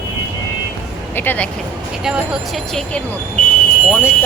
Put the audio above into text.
এটা দেখেন, এটা আবার হচ্ছে চেকের মধ্যে। অনেক।